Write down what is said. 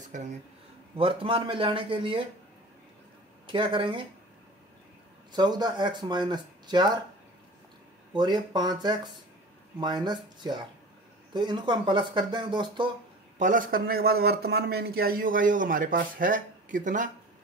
करेंगे। वर्तमान में लाने के लिए क्या करेंगे, 14x minus 4 और ये 5x minus 4, तो इनको हम प्लस कर देंगे दोस्तों। प्लस करने के बाद वर्तमान में इनकी आयु का योग हमारे पास है कितना,